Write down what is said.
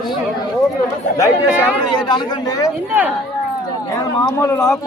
దయచేసి ఎవరు ఏది అనకండి, నేను మామూలు.